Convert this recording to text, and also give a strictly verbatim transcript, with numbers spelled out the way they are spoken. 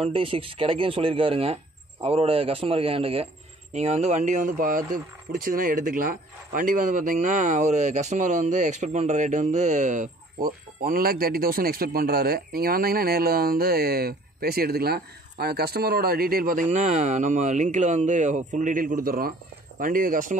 Twenty six கிடைக்குன்னு சொல்லியிருக்காருங்க அவரோட customer ஹேண்டுக்கு. நீங்கள் வந்து வண்டி வந்து பார்த்து பிடிச்சதுன்னா எடுத்துக்கலாம். வண்டி வந்து பார்த்தீங்கன்னா ஒரு கஸ்டமர் வந்து எக்ஸ்பெக்ட் பண்ணுற ரேட் வந்து one lakh thirty thousand expect பண்ணுறாரு. நீங்கள் வந்தீங்கன்னா நேரில் வந்து பேசி எடுத்துக்கலாம். கஸ்டமரோட டீட்டெயில் பார்த்தீங்கன்னா நம்ம லிங்க்கில் வந்து ஃபுல் டீட்டெயில் கொடுத்துட்றோம். வண்டி கஸ்டமர்.